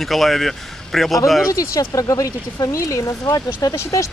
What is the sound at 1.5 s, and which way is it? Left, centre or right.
Speech, left.